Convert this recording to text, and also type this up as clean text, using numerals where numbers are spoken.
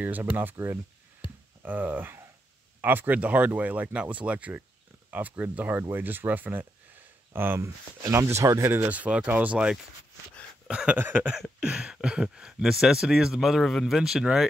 Years I've been off grid. Off grid the hard way, like not with electric. Off grid the hard way, just roughing it. And I'm just hard-headed as fuck. I was like, necessity is the mother of invention, right?